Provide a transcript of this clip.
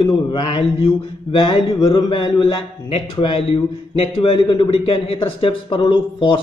Value. Value വെറും value അല്ല, net value. Net value കണ്ടുപിടിക്കാൻ എത്ര സ്റ്റെപ്സ് പറഞ്ഞോളൂ? 4.